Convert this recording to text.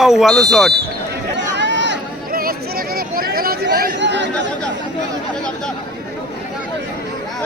ভালো শট।